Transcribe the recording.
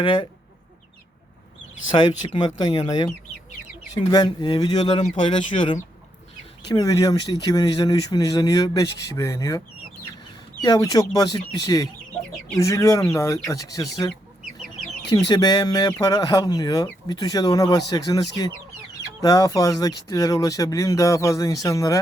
Sahip çıkmaktan yanayım. Şimdi ben videolarımı paylaşıyorum. Kimi videom işte 2000 izleniyor, 3000 izleniyor, 5 kişi beğeniyor. Ya bu çok basit bir şey. Üzülüyorum da açıkçası. Kimse beğenmeye para almıyor. Bir tuşa da ona basacaksınız ki daha fazla kitlelere ulaşabileyim, daha fazla insanlara.